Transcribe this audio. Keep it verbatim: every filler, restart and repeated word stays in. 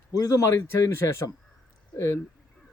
ഉഴുതുമറിച്ചതിന് ശേഷം. ഏഹ്,